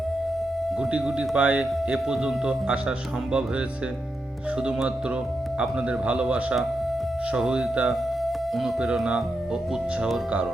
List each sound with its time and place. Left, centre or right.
0.8 s speech: centre
5.5 s speech: centre